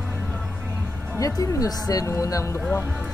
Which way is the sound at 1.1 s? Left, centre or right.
Left.